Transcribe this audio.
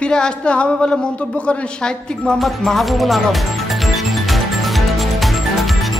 ফিরে আসতে হবে বলে মন্তব্য করেন সাহিত্যিক মোহাম্মদ মাহবুবুল আলম।